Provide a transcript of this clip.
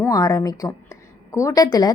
ஆரம்பிக்கும். கூட்டத்தில்.